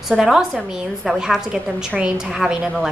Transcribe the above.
So that also means that we have to get them trained to having an